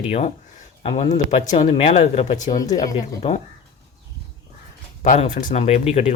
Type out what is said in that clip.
தெரியும். நம்ம வந்து இந்த பச்சை வந்து மேலே இருக்கிற பச்சை வந்து அப்படி இருக்கட்டும். பாருங்கள் ஃப்ரெண்ட்ஸ், நம்ம எப்படி கட்டிருக்கோம்.